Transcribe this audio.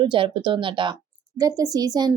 జరుపుతోందట. గత సీజన్.